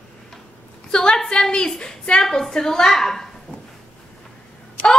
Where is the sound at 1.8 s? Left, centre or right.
Left.